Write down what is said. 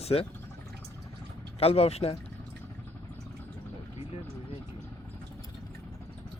আছে কাল পাবস না। বিলের রুই নাকি?